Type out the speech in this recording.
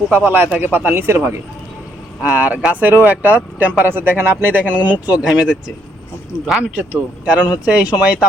পোকা পালায় থাকে পাতা নিচের ভাগে। আর গাছেরও একটা টেম্পারেচার দেখেন, আপনি দেখেন মুখ চোখ ঘামে যাচ্ছে। ঘামছে তো। কারণ হচ্ছে এই সময়।